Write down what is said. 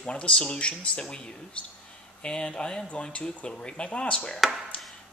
One of the solutions that we used, and I am going to equilibrate my glassware.